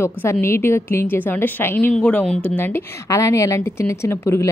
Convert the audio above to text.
ఒకసారి నీట్గా క్లీన్ చేసామంటే షైనింగ్ కూడా ఉంటుందండి. అలానే ఎలాంటి చిన్న చిన్న పురుగులు.